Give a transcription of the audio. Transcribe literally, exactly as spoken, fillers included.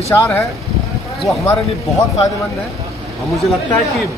विचार है वो हमारे लिए बहुत फ़ायदेमंद है। और मुझे लगता है कि।